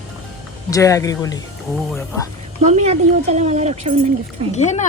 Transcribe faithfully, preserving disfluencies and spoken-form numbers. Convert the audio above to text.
जय agree कोली. हो बाबा. Mummy, आता यो चला, मला रक्षाबंधन गिफ्ट. घे ना.